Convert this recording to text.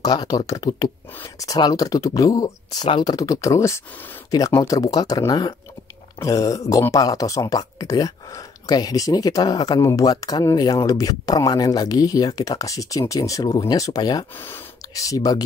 Atau tertutup, selalu tertutup dulu, selalu tertutup terus, tidak mau terbuka karena gompal atau somplak gitu ya. Oke, di sini kita akan membuatkan yang lebih permanen lagi ya. Kita kasih cincin seluruhnya supaya si